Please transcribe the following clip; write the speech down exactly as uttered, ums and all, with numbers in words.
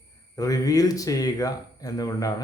Reveal ചെയ്യുക എന്നുകൊണ്ടാണ്.